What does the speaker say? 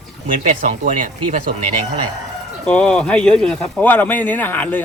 เหมือนเป็ด2ตัวเนี่ยพี่ผสมแหนแดงเท่าไหร่ ก็ให้เยอะอยู่นะครับ เพราะว่าเราไม่เน้นอาหารเลย